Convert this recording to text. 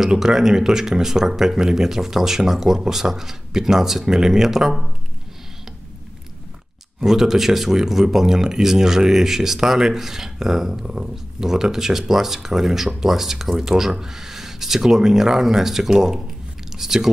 Между крайними точками 45 мм, толщина корпуса 15 мм. Вот эта часть выполнена из нержавеющей стали. Вот эта часть пластиковая, ремешок пластиковый тоже. Стекло минеральное, стекло.